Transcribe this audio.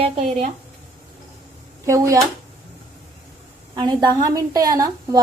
कैऱ्या ठेवूया आणि 10 मिनिटं यांना.